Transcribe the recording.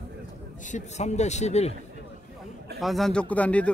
13대 11 안산족구단 리드.